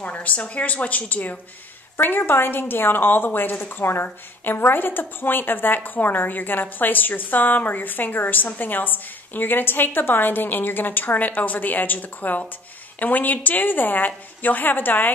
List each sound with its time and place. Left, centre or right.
0.0 s a woman's voice: left
2.0 s a woman's voice: left